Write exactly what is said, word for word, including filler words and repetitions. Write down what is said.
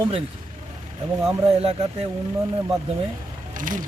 রেখেছি এবং আমরা এলাকাতে উন্নয়নের মাধ্যমে দিদির।